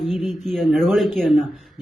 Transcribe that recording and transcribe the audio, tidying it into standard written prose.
ಈ ರೀತಿಯ ನಡವಳಿಕೆಯನ್ನು.